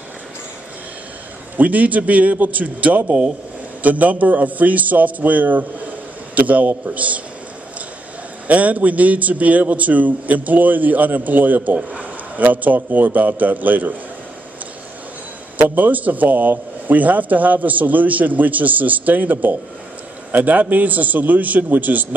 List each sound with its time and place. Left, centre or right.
1.6 s a man's voice: right
8.5 s a man's voice: right
11.7 s speech: right
12.4 s a man's voice: right
15.7 s a man's voice: right